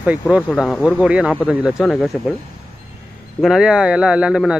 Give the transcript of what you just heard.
5 crore சொல்கிறாங்க. 1 கோடியே 45 லட்சம் நெகோஷியபிள். இங்கே நிறையா எல்லா லேண்டுமே.